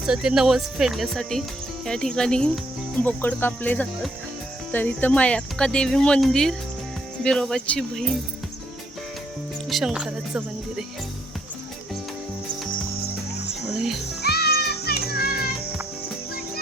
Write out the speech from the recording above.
तर ते नवस फेडण्यासाठी या ठिकाणी बोकड कापले जातात. तर इथं मायाक्का देवी मंदिर, बिरोबाची बहीण, शंकराचं मंदिर आहे. होय.